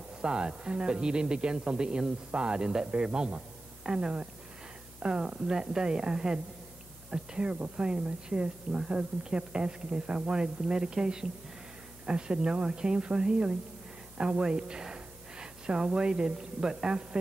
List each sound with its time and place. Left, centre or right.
0.2 s a woman's voice: right